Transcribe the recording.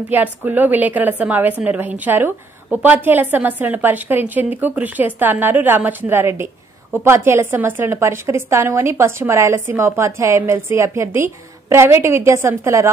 MPR స్కూల్లో విలేకరుల సమావేశం నిర్వహించారు. ఉపాధ్యాయుల సమస్యలను పరిష్కరించేందుకు కృషి చేస్తా అన్నారు రామచంద్రారెడ్డి. ఉపాధ్యాయుల సమస్యలను పరిష్కరిస్తాను అని పశ్చిమ రాయలసీమ ఉపాధ్యాయ ఎమ్మెల్సీ అభ్యర్థి ప్రైవేటు విద్యా సంస్థల.